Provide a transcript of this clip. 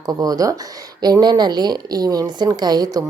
ಹಾಕೋಬೋದು. ಎಣ್ಣೆಯಲ್ಲಿ ಈ ಮೆಣಸಿನ್ಕಾಯಿ ತುಂಬ.